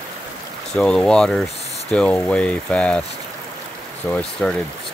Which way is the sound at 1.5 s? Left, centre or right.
Left.